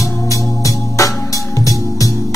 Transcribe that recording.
(no speech)